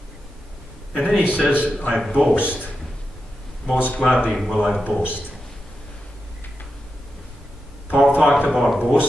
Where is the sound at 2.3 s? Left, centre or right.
Right.